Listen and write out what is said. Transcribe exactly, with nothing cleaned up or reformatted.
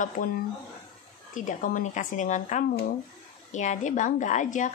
Walaupun tidak komunikasi dengan kamu, ya dia bangga aja.